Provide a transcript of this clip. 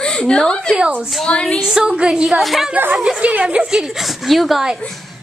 No kills. 20. So good, he got no kills. I'm just kidding, I'm just kidding. You got.